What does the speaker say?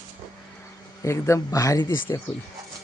एकदम भारी दिसते खोली.